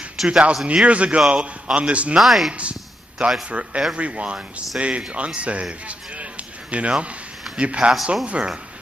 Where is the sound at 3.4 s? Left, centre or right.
Right.